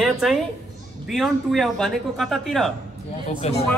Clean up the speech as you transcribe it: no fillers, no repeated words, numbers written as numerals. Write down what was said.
यहाँ चाहिँ beyond 2F भनेको कतातिर?